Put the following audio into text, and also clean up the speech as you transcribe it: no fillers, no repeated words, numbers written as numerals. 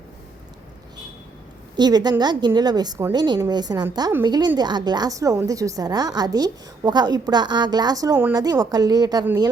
ఈ విధంగా గిన్నెలో వేసుకోండి. నేను వేసినంత మిగిలింది ఆ గ్లాసులో ఉంది చూసారా, అది ఇప్పుడు ఆ గ్లాసులో ఉన్నది 1 లీటర్ నీళ్ళ.